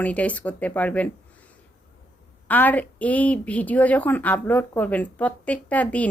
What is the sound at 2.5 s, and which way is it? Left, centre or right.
Speech, centre.